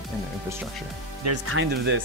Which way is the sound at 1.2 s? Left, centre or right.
Right.